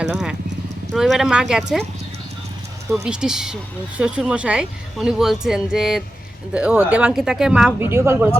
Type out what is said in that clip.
হ্যাঁ, রবিবারে মা গেছে। তো বৃষ্টির শ্বশুর মশাই উনি বলছেন যে ও দেবাঙ্কিতাকে মা ভিডিও কল করেছে।